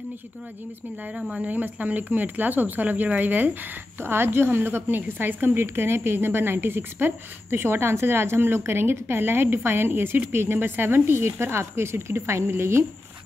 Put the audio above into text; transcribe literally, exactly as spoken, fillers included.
रजीम बिस्मिल्लाहिर्रहमानिर्रहीम। अस्सलाम वालेकुम eighth class, hope all of you very well। तो आज जो हम लोग अपनी एक्सरसाइज कंप्लीट कर रहे हैं page number ninety six पर, तो शॉर्ट आंसर आज हम लोग करेंगे। तो पहला है define an acid, page number seventy eight पर आपको एसिड की डिफाइन मिलेगी।